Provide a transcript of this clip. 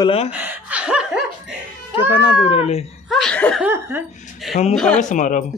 बोला कितना दूर है? हम मुकाबे से मारब।